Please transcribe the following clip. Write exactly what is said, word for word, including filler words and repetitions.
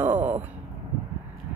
Oh.